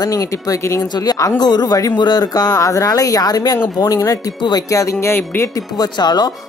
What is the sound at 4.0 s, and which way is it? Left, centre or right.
Speech, left.